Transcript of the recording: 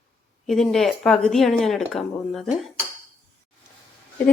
ഇതിന്റെ പകുതിയാണ് ഞാൻ എടുക്കാൻ പോകുന്നത്.